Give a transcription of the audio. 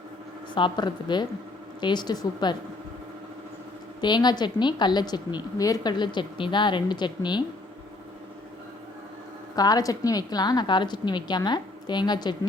சாப்பிட்றதுக்கு taste super. தேங்காய் சட்னி, கடல சட்னி, வேர்க்கடலை சட்னி தான் ரெண்டு சட்னி. கார சட்னி வைக்கலாம், நான் கார சட்னி வைக்காமல் தேங்காய் சட்னி.